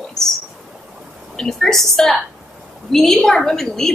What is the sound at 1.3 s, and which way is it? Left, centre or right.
A woman's voice, centre.